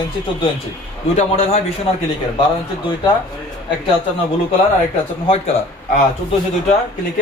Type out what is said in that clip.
ইঞ্চি, 14 ইঞ্চি দুইটা মডেল হয় ভিশন আর ক্লিকের। 12 ইঞ্চি দুইটা, একটা হচ্ছে আপনার ব্লু কালার আর একটা হচ্ছে আপনার হোয়াইট কালার। আর 14 ইঞ্চি দুইটা ক্লিকের।